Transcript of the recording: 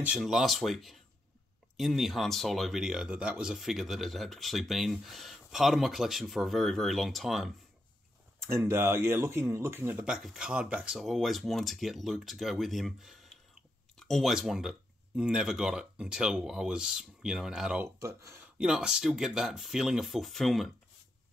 Mentioned last week in the Han Solo video that that was a figure that had actually been part of my collection for a very, very long time. And yeah, looking at the back of card backs, I always wanted to get Luke to go with him. Always wanted it. Never got it until I was, you know, an adult. But, you know, I still get that feeling of fulfillment.